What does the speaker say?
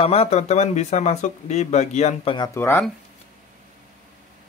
Pertama, teman-teman bisa masuk di bagian pengaturan.